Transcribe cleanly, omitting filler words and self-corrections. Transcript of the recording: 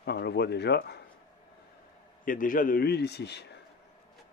On le voit déjà, il y a déjà de l'huile ici.